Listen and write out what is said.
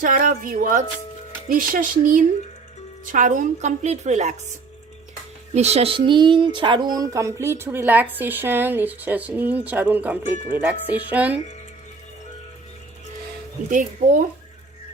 যারা ভিউয়ার্স, নিঃশ্বাস নিন, ছাড়ুন, কমপ্লিট রিল্যাক্স। নিঃশ্বাস নিন, ছাড়ুন, কমপ্লিট রিল্যাক্সেশন। নিঃশ্বাস নিন, ছাড়ুন, কমপ্লিট রিল্যাক্সেশন। দেখবো।